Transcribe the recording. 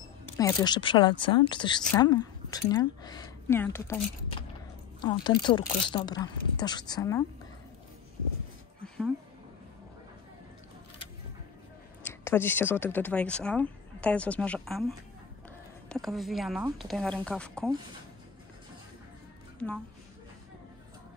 No ja tu jeszcze przelecę, czy coś chcemy, czy nie? Nie, tutaj. O, ten turkus, dobra. Też chcemy. Mhm. 20 zł do 2XL. Ta jest w rozmiarze M. Taka wywijana tutaj na rękawku. No.